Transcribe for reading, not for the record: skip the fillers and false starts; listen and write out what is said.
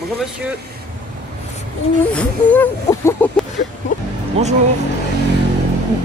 Bonjour monsieur. Bonjour.